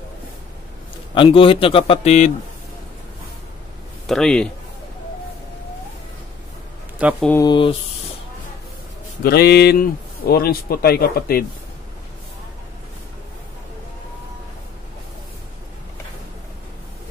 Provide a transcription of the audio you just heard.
Ang guhit niya kapatid, 3. Tapos green, orange po tayo kapatid.